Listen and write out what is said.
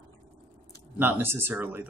Not necessarily the